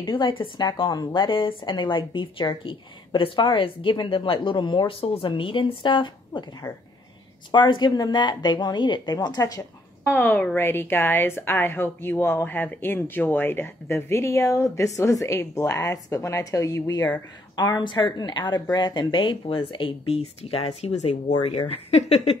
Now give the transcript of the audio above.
They do like to snack on lettuce and they like beef jerky. But as far as giving them like little morsels of meat and stuff, look at her. As far as giving them that, they won't eat it. They won't touch it. Alrighty, guys, I hope you all have enjoyed the video. This was a blast, but when I tell you we are arms hurting, out of breath, and Babe was a beast, you guys. He was a warrior.